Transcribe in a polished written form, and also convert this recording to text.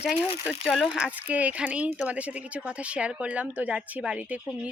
যাই হোক, তো চলো আজকে এখানেই তোমাদের সাথে কিছু কথা শেয়ার করলাম। তো যাচ্ছি বাড়িতে, খুব।